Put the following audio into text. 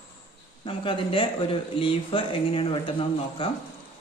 നമുക്കതിന്റെ ഒരു ലീഫ് എങ്ങനെയാണ് വെട്ടുന്നതെന്ന് നോക്കാം.